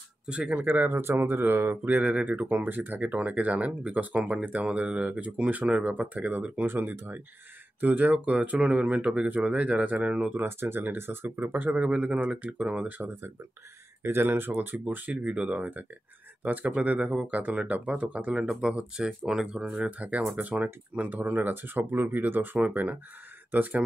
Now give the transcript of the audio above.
তো সেখানকার আর হচ্ছে আমাদের কুরিয়ারের রেট একটু কম বেশি থাকে, এটা অনেকে জানেন, because কোম্পানিতে আমাদের কিছু কমিশনের ব্যাপার থাকে, তাদের কমিশন দিতে হয়। তো যাই হোক, চলুন এবার মেন টপিকে চলে যাই। যারা চ্যানেলে নতুন আসছেন, চ্যানেলটি সাবস্ক্রাইব করে পাশে থাকা বেল আইকনে ক্লিক করে আমাদের সাথে থাকবেন। এই চ্যানেলে সকল ছিপ বড়শির ভিডিও দেওয়া হয়ে থাকে। তো আজকে আপনাদের দেখাবো কাতলের ডাব্বা। তো কাতলের ডাব্বা হচ্ছে অনেক ধরনের থাকে, আমার কাছে অনেক মানে ধরনের আছে, সবগুলোর ভিডিও দেওয়ার সময় পাই না। তো আজকে আমি